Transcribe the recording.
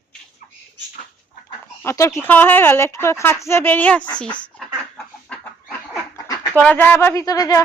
আর তোর কি খাওয়া হয়ে গেল? একটু করে খাচ্ছিস আর বেরিয়ে আসছিস। তোরা যা আবার ভিতরে যা।